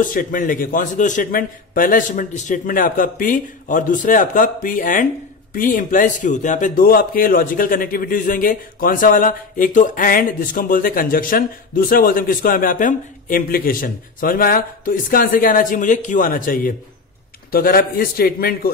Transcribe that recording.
Statement लेके, कौन से दो स्टेटमेंट, पहला स्टेटमेंट है आपका P और दूसरा है आपका P and P implies Q। तो यहाँ पे दो आपके लॉजिकल कनेक्टिविटीज होंगे, कौन सा वाला, एक तो एंड जिसको हम बोलते हैं कंजक्शन, दूसरा बोलते हैं किसको यहाँ पे हम इम्प्लीकेशन। समझ में आया? तो इसका आंसर क्या आना चाहिए मुझे, Q आना चाहिए। तो अगर आप इस स्टेटमेंट को,